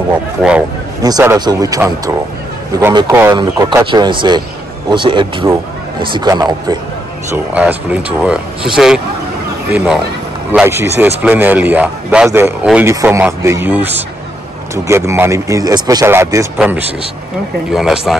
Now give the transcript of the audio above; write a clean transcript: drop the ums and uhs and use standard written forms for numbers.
Waboa wo instead of sɛ wobɛtwa ntorɔ, because mekɔɔ no, mekɔka kyerɛ no sɛ wo sɛ aduro na sika na wopɛ. So I explained to her. She say, like she said, explained earlier, that's the only format they use to get money, especially at this premises. You understand?